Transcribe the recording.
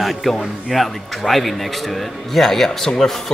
Not going, you're not like driving next to it. Yeah. So we're